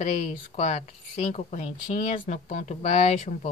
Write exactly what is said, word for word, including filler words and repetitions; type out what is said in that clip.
Três, quatro, cinco correntinhas no ponto baixo, um ponto.